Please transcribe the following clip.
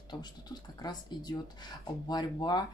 Том, что тут как раз идет борьба.